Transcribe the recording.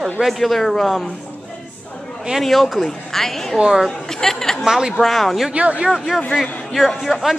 A regular Annie Oakley. I am. Or Molly Brown. You're.